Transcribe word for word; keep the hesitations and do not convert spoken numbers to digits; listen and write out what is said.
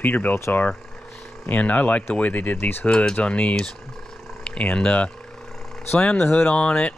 Peterbilts are. And I like the way they did these hoods on these. And uh, slammed the hood on it.